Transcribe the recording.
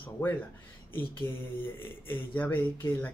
Su abuela y que ella ve que la